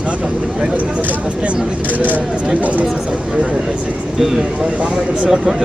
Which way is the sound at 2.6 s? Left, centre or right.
Right.